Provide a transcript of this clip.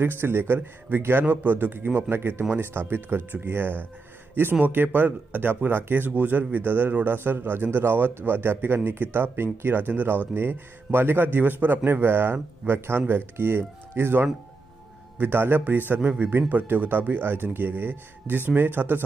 से लेकर विज्ञान व प्रौद्योगिकी में अपना कीर्तिमान स्थापित कर चुकी है। इस मौके पर अध्यापक राकेश गुर्जर, विद्याधर रोडासर, राजेंद्र रावत व अध्यापिका निकिता पिंकी राजेंद्र रावत ने बालिका दिवस पर अपने व्याख्यान व्यक्त किए। इस दौरान विद्यालय परिसर में विभिन्न प्रतियोगिता भी आयोजन किए गए, जिसमें छात्र।